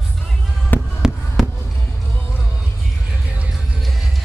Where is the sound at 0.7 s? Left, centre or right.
Left.